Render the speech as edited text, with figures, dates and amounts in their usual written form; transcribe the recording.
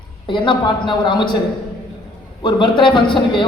என்ன பாட்டுனா, ஒரு அமைச்சர் ஒரு பர்த்டே ஃபங்க்ஷனுக்கு.